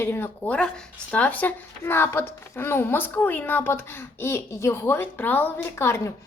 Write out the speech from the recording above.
Чарівнокора стався напад, ну, мозковий напад, і його відправили в лікарню.